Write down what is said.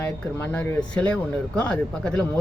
நாயக்கர் மன்னர் சிலை ஒன்று இருக்கும். அது பக்கத்தில்.